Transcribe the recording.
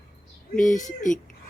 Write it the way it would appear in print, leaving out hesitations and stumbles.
มีอีก